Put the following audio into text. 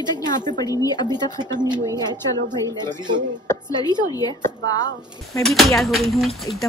अभी तक यहाँ पे पड़ी हुई है, अभी तक ख़त्म नहीं हुई है। चलो भाई let's go. Slurry हो रही है, वाह। मैं भी तैयार हो गई हूँ एकदम।